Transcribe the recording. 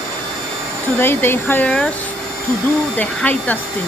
Today they hire us to do the high dusting.